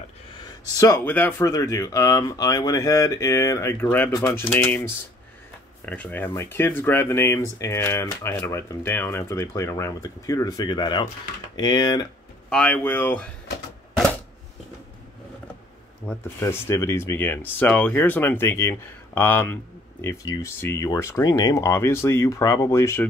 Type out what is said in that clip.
So, without further ado, I went ahead and I grabbed a bunch of names. Actually, I had my kids grab the names, and I had to write them down after they played around with the computer to figure that out. And I will let the festivities begin. So here's what I'm thinking. If you see your screen name, obviously you probably should